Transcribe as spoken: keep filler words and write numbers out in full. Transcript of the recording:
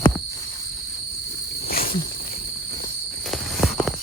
(no speech)